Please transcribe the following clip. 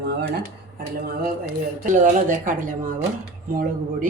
മാവാണ്. കടലമാവ് ഉള്ളതാണ്. അതേ കടലമാവ്, മുളക് പൊടി.